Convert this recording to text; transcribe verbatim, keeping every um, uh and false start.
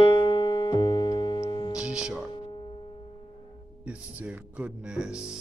G sharp. It's their goodness.